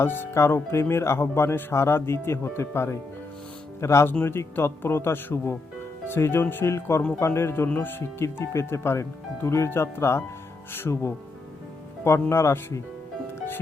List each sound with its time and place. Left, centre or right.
0.0 s speech: left
4.1 s a man's voice: left
12.3 s speech: left